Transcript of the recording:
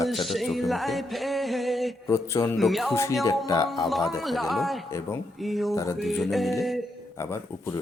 বাচ্চাটার চোখে মুখে প্রচণ্ড খুশির একটা আভা দেখা গেল এবং তারা দুজনে মিলে আবার উপরে।